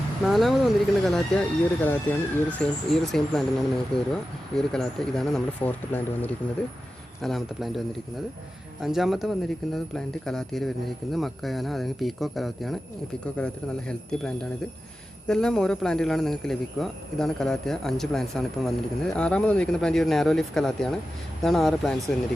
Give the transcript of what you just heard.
നാലാമത് വന്നിരിക്കുന്ന കലാത്തിയ ഈ ഒരു കലാത്തിയാണ്. ഈ ഒരു സെയിം പ്ലാന്റ് തന്നെയാണ് നിങ്ങൾക്ക് തരിക. ഈ ഒരു കലാത്തിയ ഇതാണ് നമ്മുടെ ഫോർത്ത് പ്ലാന്റ് വന്നിരിക്കുന്നത്, നാലാമത്തെ പ്ലാന്റ് വന്നിരിക്കുന്നത്. അഞ്ചാമത്തെ വന്നിരിക്കുന്നത് പ്ലാന്റ് കലാത്തിയിൽ വരുന്നിരിക്കുന്നത് മക്കയാന, അതായത് പീക്കോ കലാത്തിയാണ്. ഈ പീക്കോ കലാത്തിയുടെ നല്ല ഹെൽത്തി പ്ലാന്റാണിത്. ഇതെല്ലാം ഓരോ പ്ലാന്റുകളാണ് നിങ്ങൾക്ക് ലഭിക്കുക. ഇതാണ് കലാത്തിയ. 5 പ്ലാന്റ്സാണ് ഇപ്പം വന്നിരിക്കുന്നത്. ആറാമത് വന്നിരിക്കുന്ന പ്ലാന്റ് ഈ ഒരു നാരോ ലീഫ് കലാത്തിയാണ്. ഇതാണ് 6 പ്ലാന്റ്സ് വന്നിരിക്കുന്നത്.